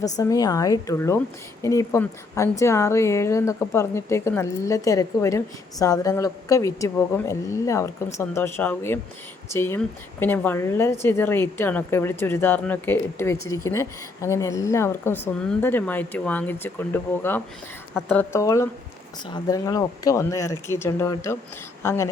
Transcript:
ദിവസമേ ആയിട്ടുള്ളൂ. ഇനിയിപ്പം 5, 6, 7 എന്നൊക്കെ പറഞ്ഞിട്ടേക്ക് നല്ല തിരക്ക് വരും. സാധനങ്ങളൊക്കെ വിറ്റ് പോകും. എല്ലാവർക്കും സന്തോഷമാവുകയും ചെയ്യും. പിന്നെ വളരെ ചെറിയ റേറ്റാണൊക്കെ ഇവിടെ ചുരിദാറിനൊക്കെ ഇട്ട് വെച്ചിരിക്കുന്നത്. അങ്ങനെ എല്ലാവർക്കും സുന്ദരമായിട്ട് വാങ്ങിച്ച് കൊണ്ടുപോകാം. അത്രത്തോളം സാധനങ്ങളൊക്കെ വന്ന് ഇറക്കിയിട്ടുണ്ട് കേട്ടോ. അങ്ങനെ.